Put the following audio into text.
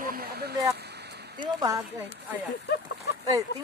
Ada lihat. Tengok bah, ayah. Eh, tengok.